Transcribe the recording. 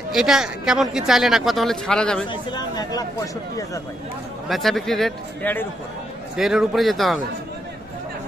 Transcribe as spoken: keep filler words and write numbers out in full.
এটা কেমন কি চাইলে না কত হলে ছাড়া যাবে? চাইছিলাম এক লাখ পঁয়ষট্টি হাজার ভাই। বেচা বিক্রি রেট? দেড়ের উপর। দেড়ের উপরে যেতে হবে।